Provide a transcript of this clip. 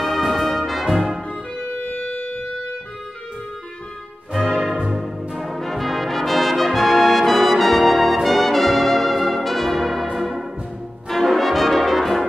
(no speech)